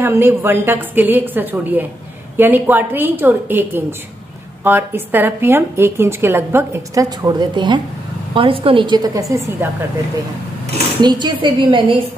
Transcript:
हमने 1 टक्स के लिए एक्स्ट्रा छोड़ी है, यानी 1/4 इंच और 1 इंच, और इस तरफ भी हम 1 इंच के लगभग एक्स्ट्रा छोड़ देते हैं और इसको नीचे तक ऐसे सीधा कर देते हैं। नीचे से भी मैंने।